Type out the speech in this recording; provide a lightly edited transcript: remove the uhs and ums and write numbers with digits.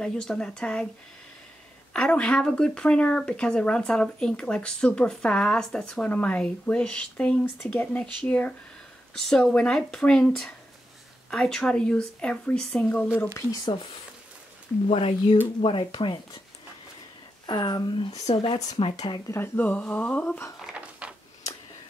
I used on that tag. I don't have a good printer because it runs out of ink like super fast. That's one of my wish things to get next year. So when I print, I try to use every single little piece of what I print. So that's my tag that I love.